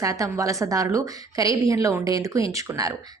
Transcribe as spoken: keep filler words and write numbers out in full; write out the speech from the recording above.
శాతం వలసదారులు కరేబియన్లో ఉండేందుకు ఎంచుకున్నారు.